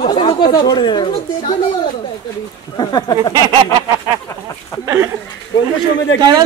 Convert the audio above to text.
रुको सब। हम लोग देखे नहीं लगता है कभी। कौन से शो में देखा?